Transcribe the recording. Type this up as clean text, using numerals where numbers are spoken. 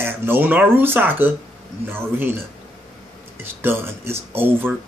Have no Naruhina, Naruhina. It's done. It's over.